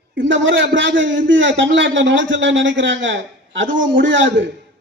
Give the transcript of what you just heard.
இந்த முறை எப்படியாவது இந்திய தமிழ்நாட்டில் நுழைச்சிடலாம்னு நினைக்கிறாங்க, அதுவும் முடியாது.